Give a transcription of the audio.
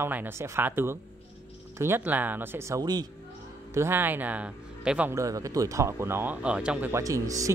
Này nó sẽ phá tướng. Thứ nhất là nó sẽ xấu đi. Thứ hai là cái vòng đời và cái tuổi thọ của nó ở trong cái quá trình sinh.